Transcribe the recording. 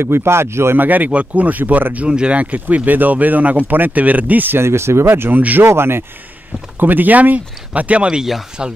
Equipaggio, e magari qualcuno ci può raggiungere anche qui, vedo una componente verdissima di questo equipaggio, un giovane, come ti chiami? Mattia Maviglia, salve.